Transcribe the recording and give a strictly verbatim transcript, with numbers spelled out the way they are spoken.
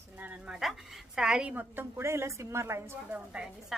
అనమాట. శారీ మొత్తం కూడా ఇలా సిమ్మర్ లైన్స్ కూడా ఉంటాయండి.